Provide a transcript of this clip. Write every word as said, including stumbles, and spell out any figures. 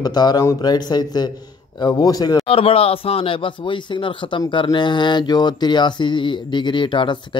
बता रहा हूँ राइट साइड से वो सिग्नल और बड़ा आसान है, बस वही सिग्नल ख़त्म करने हैं जो तिरासी डिग्री टाटा स्काई।